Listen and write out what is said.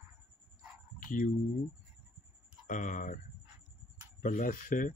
Q R plus.